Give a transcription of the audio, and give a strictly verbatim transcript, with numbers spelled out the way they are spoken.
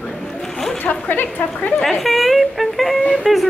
Oh, tough critic, tough critic. Okay, okay. There's